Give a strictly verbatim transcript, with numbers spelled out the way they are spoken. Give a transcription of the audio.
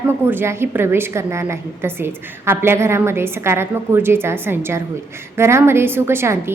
ऊर्जा ही प्रवेश करणार नाही. तसेच आपल्या घरामध्ये सकारात्मक ऊर्जेचा संचार होईल. घरामध्ये सुख, शांती.